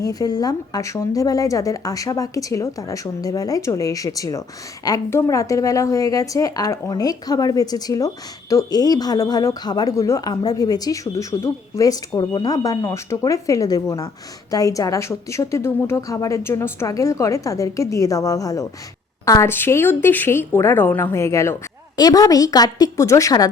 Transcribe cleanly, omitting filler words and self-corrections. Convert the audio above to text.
ফেললাম। আর সন্ধেবেলায় যাদের আসা বাকি ছিল তারা সন্ধেবেলায় চলে এসেছিল। একদম রাতের বেলা হয়ে গেছে আর অনেক খাবার বেঁচেছিল। তো এই ভালো ভালো খাবারগুলো আমরা ভেবেছি শুধু শুধু ওয়েস্ট করব না বা নষ্ট করে ফেলে দেব না, তাই যারা সত্যি সত্যি দুমুঠো খাবারের জন্য স্ট্রাগল করে তাদেরকে দিয়ে দেওয়া ভালো। আর সেই উদ্দেশ্যেই ওরা রওনা হয়ে গেল। এভাবেই কার্তিক পুজো সারা।